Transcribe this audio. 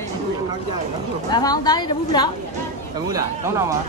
နောက်ကြရနော် လာဖောင်းသားလေးတဘူးဘလောက် တဘူးလား3000ပါ။